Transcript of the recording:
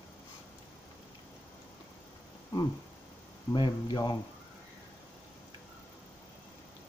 Mềm giòn.